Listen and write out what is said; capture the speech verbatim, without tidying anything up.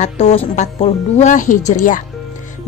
Ratus empat puluh dua Hijriah.